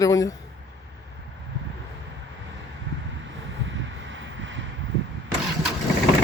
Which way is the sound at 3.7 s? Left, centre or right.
Right.